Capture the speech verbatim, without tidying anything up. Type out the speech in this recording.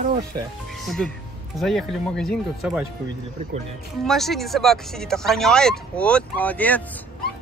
Хорошая. Мы тут заехали в магазин, тут собачку увидели, прикольная. В машине собака сидит, охраняет. Вот, молодец.